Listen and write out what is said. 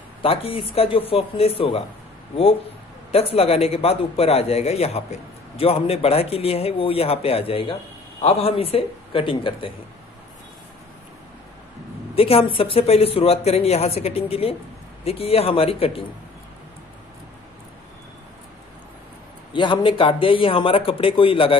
ताकि इसका जो पफनेस होगा वो टक्स लगाने के बाद ऊपर आ जाएगा। यहाँ पे जो हमने बढ़ा के लिया है वो यहाँ पे आ जाएगा। अब हम इसे कटिंग करते हैं। देखिए हम सबसे पहले शुरुआत करेंगे यहाँ से कटिंग के लिए। देखिए ये हमारी कटिंग, ये हमने काट दिया, ये हमारा कपड़े को ही लगा।